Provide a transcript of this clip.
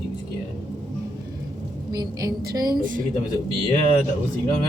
Sikit lah. Main entrance. Lepas tu kita masuk B lah, tak pusing lah.